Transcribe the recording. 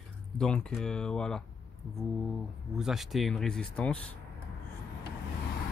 Donc voilà, vous achetez une résistance.